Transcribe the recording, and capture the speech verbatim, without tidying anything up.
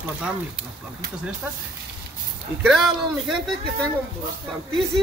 Plantar mis, las plantitas estas. Y créanlo, mi gente, que tengo bastantísimo.